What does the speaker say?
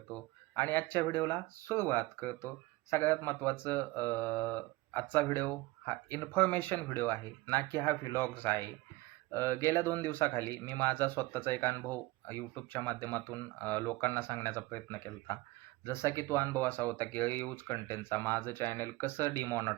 करतो आणि आजच्या व्हिडिओला सुरुवात करतो. सगळ्यात महत्त्वाचं, आजचा व्हिडिओ हा इन्फॉर्मेशन व्हिडिओ आहे, ना की हा व्लॉग्स आहे. गेल्या 2 दिवसाखाली मी माझा स्वतःचा एक अनुभव यूट्यूबच्या माध्यमातून लोकांना सांगण्याचा प्रयत्न केला होता. जसा की तो अनुभव असा होता की रियूज कंटेंटचा, माझं चॅनल कसं.